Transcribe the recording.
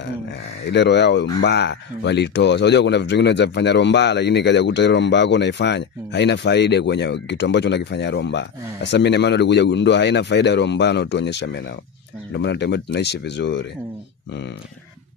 Ile roho yao mbaya walitoa. So unajua kuna vitu vingine unaweza kufanya roho mbaya, lakini ikaja kuta ile roho mbaya yako unaifanya haina faida kwenye kitu ambacho unakifanya roho mbaya. Sasa mimi na imani walikuja gundua haina faida roho mbaya na tuonyesha mimi nao. Ndio maana tunaishi vizuri.